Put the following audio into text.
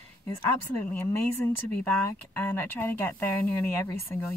It was absolutely amazing to be back, and I try to get there nearly every single